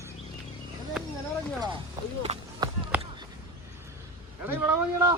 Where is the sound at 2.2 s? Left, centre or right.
Centre.